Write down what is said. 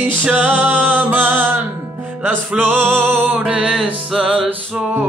Llaman las flores al sol.